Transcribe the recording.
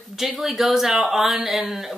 Jiggly goes out on and